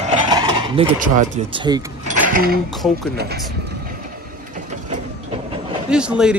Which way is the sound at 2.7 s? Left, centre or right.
Centre.